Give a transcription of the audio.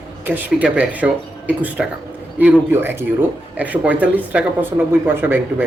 Cash pick আপে 121 টাকা। ইউরোপীয় 1 ইউরো 145 টাকা 95 পয়সা ব্যাংক টু bank.